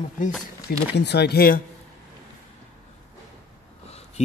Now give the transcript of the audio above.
Please, if you look inside here,